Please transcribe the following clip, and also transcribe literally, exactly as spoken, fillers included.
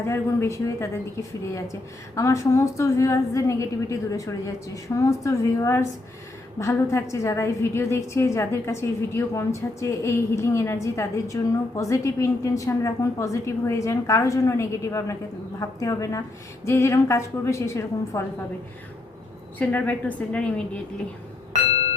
হাজার গুণ বেশি হয়ে তাদের দিকে ফিরে যাচ্ছে। আমার সমস্ত ভিউয়ার্সদের নেগেটিভিটি দূরে সরে যাচ্ছে। সমস্ত ভিউয়ার্স ভালো থাকছে। যারা এই ভিডিও দেখছে, যাদের কাছে এই ভিডিও পৌঁছাচ্ছে, এই হিলিং এনার্জি তাদের জন্য। পজিটিভ ইন্টেনশান রাখুন, পজিটিভ হয়ে যান। কারোর জন্য নেগেটিভ আপনাকে ভাবতে হবে না। যে যেরকম কাজ করবে, সে সেরকম ফল পাবে। Sender back to sender immediately.